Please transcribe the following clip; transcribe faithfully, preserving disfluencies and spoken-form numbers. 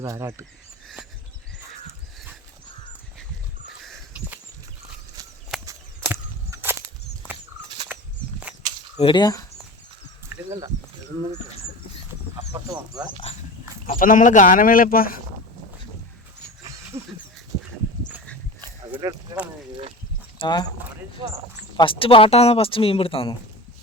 താരാട്ട്. എവിടെയാ? അപ്പൊ നമ്മളെ ഗാനമേള എപ്പാ? ആ, ഫസ്റ്റ് പാട്ടാണോ ഫസ്റ്റ് മീൻ പിടുത്താണോ?